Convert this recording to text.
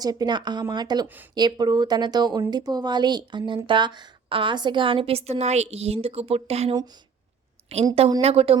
చెప్పిన ఆ మాటలు ఎప్పుడూ తనతో ఉండిపోవాలి అన్నంత ఆశగా అనిపిస్తున్నాయి. ఎందుకు పుట్టాను? ఇంత ఉన్న కుటుంబం.